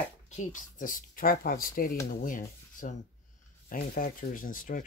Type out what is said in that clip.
Keeps the tripod steady in the wind. Some manufacturer's instructions.